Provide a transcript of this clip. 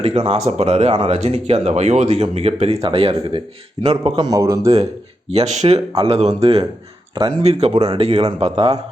நடிக்கணும்னு ஆசைப்படுறாரு. ஆனால் ரஜினிக்கு அந்த வயோதிகம் மிகப்பெரிய தடையாக இருக்குது. இன்னொரு பக்கம் அவர் வந்து யஷ் அல்லது வந்து ரன்வீர் கபூரை நடிக்கலான்னு பார்த்தா